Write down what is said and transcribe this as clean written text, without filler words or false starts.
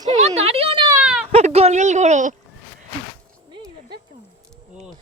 দাঁড়িও না, গোল গোল ঘোরো।